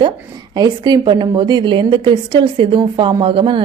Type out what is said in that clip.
Ice cream பண்ணும்போது இதில் எந்த கிறிஸ்டல்ஸ் எதுவும் ஃபார்ம் ஆகாமல்.